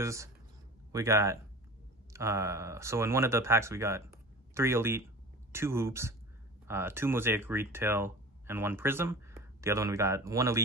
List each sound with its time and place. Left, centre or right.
0.0 s speech: centre